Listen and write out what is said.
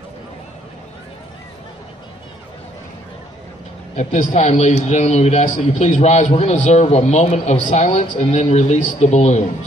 At this time, ladies and gentlemen, we'd ask that you please rise. We're going to observe a moment of silence and then release the balloons.